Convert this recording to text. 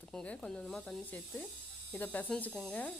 கொஞ்சம் கொஞ்சமாக தண்ணி சேர்த்து இதை பிசைஞ்சுக்கோங்க.